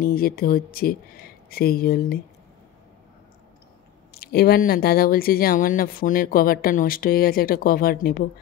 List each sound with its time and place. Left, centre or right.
0.0 s speech: left
4.1 s speech: left